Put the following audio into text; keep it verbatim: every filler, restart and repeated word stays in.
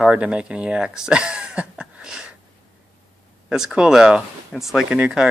Card to make an E X. That's cool though. It's like a new card.